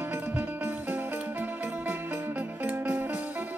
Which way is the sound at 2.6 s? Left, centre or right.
Right.